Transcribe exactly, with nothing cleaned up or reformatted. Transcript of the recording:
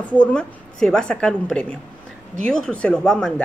Forma se va a sacar un premio. Dios se los va a mandar.